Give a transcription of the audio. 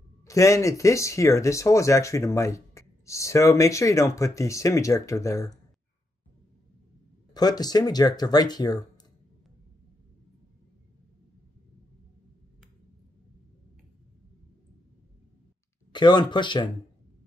Then this here, this hole is actually the mic. So make sure you don't put the SIM ejector there. Put the SIM ejector right here. Kill and push in.